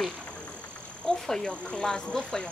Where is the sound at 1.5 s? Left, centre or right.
Left.